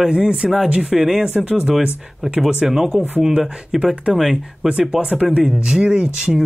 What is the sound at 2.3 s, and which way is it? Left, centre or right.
Speech, centre.